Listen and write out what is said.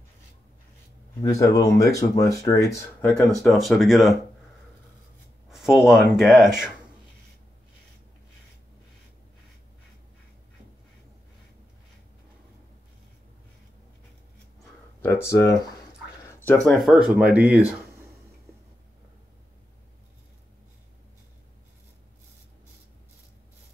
Just had a little nicks with my straights, that kind of stuff. So to get a full-on gash, that's definitely a first with my D's.